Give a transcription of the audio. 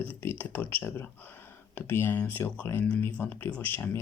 Wbity pod żebro, dobijając ją kolejnymi wątpliwościami.